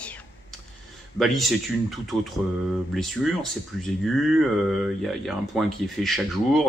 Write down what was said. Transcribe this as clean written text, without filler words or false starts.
Bali, c'est une toute autre blessure, c'est plus aigu, il y a un point qui est fait chaque jour.